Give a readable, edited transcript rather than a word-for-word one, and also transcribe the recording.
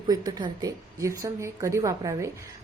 उपयुक्त ठरते. जिप्सम हे कधी वापरावे?